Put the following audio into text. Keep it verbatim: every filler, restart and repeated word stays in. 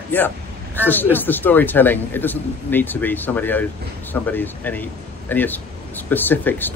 Yeah, it's the, it's the storytelling. It doesn't need to be somebody else, somebody's any any specific.